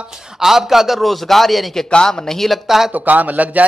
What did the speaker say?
आपका अगर रोजगार यानी कि काम नहीं लगता है तो काम लग जाए।